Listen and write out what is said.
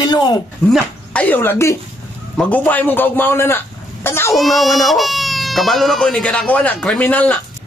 No. Na, ayaw lagi. Magubay mong kaugmaon na na. Tanawang na nga na oh. Kabalo na ko ini kanakuha na, kriminal na.